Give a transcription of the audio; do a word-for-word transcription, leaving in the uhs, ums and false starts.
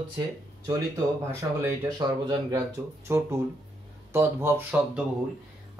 হচ্ছে চলিত ভাষা হলো এটা সর্বজন গ্রাহ্য, চটুল, তদ্ভব শব্দবহুল।